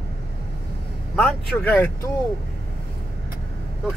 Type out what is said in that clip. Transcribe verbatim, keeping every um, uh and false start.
Mančuga je tu. Dok